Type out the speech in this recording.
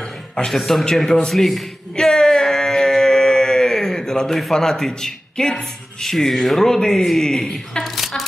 Așteptăm Champions League. Yeah! De la doi fanatici, Kids și Rudy.